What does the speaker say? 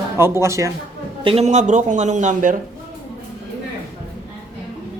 Oh, bukas yan. Tingnan mo nga bro kung anong number.